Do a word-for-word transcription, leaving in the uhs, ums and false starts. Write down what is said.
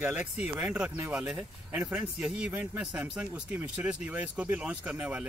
Galaxy event रखने वाले हैं। एंड फ्रेंड्स, यही इवेंट में सैमसंग उसकी मिस्टीरियस डिवाइस को भी लॉन्च करने वाले।